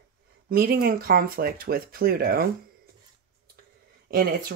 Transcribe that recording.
Meeting in conflict with Pluto in its